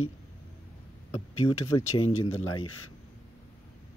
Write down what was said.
A beautiful change in the life.